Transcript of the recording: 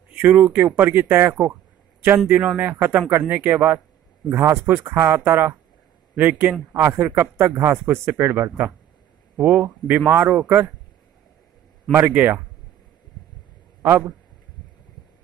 शुरू के ऊपर की तह को चंद दिनों में ख़त्म करने के बाद घास फूस खाता रहा, लेकिन आखिर कब तक घास फूस से पेट भरता। वो बीमार होकर मर गया। अब।